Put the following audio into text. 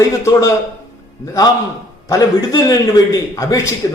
ദൈവത്തോട് നാം പല വിടുതലിനു വേണ്ടി അപേക്ഷിക്കുന്നു.